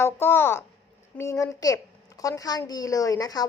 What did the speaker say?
เราก็ มีเงินเก็บค่อนข้างดีเลยนะคะ